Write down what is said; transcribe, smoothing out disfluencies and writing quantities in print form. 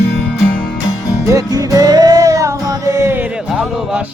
দেখিবে আমাদের ভালোবাসা।